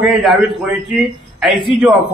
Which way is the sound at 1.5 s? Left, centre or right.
Right.